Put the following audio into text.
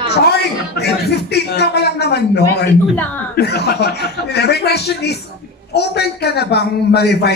Sorry, 15 ka pa lang naman noon. 22 lang. My question is, open ka na bang ma-revive?